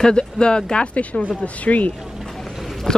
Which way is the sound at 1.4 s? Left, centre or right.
Left.